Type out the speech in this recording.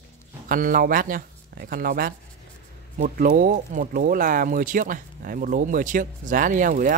Khăn lau bát nhá. Đấy, khăn lau bát. Một lố là 10 chiếc này. Đấy, một lố 10 chiếc. Giá thì em gửi.